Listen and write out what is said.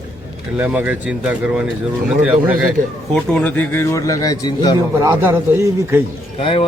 એટલે એમાં કઈ ચિંતા કરવાની જરૂર નથી. આપણે કઈ ખોટું નથી કર્યું એટલે કઈ ચિંતા ન ઉપર આધાર હતો એ બી ખાઈ. કાંઈ.